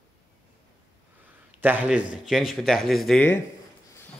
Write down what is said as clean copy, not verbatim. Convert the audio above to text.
Dəhlizdir. Geniş bir dəhlizdir.